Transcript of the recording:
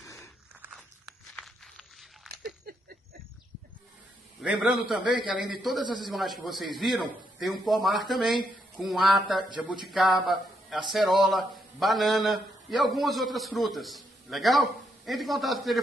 Lembrando também que além de todas essas imagens que vocês viram, tem um pomar também, com ata, jabuticaba, acerola, banana e algumas outras frutas. Legal? Entre em contato com o telefone.